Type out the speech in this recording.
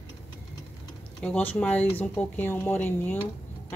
Eu gosto mais um pouquinho moreninho.